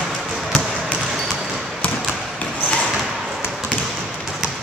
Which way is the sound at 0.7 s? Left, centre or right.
Right.